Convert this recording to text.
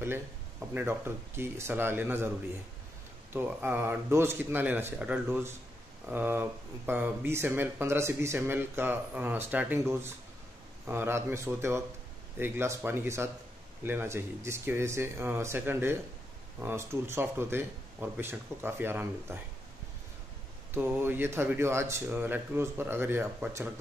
पहले अपने डॉक्टर की सलाह लेना ज़रूरी है। तो डोज कितना लेना चाहिए? Adult dose 20 ml, 15 से 20 ml का स्टार्टिंग डोज रात में सोते वक्त एक गिलास पानी के साथ लेना चाहिए, जिसकी वजह से second day stool soft होते हैं और पेशेंट को काफ़ी आराम मिलता है। तो ये था वीडियो आज लैक्टुलोज पर। अगर ये आपको अच्छा लगता